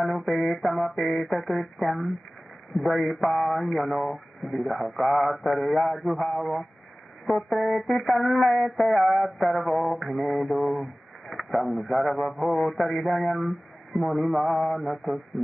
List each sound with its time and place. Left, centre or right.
0.0 s speech: centre
2.8 s mantra: centre